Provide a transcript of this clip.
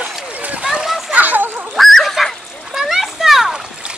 Melissa! Melissa!